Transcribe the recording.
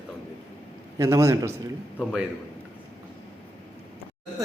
ఎంతమంది ఉంటారు సార్ వీళ్ళు? 95 మంది ఉంటారు.